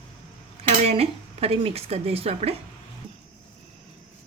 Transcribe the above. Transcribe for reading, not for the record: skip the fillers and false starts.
હવે એને ફરી મિક્સ કરી દઈશું આપણે.